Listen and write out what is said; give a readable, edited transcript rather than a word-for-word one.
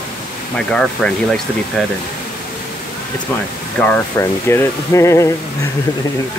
My gar friend, he likes to be petted. It's my gar friend, get it?